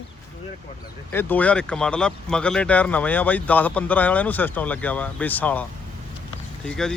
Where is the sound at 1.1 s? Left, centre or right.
Centre.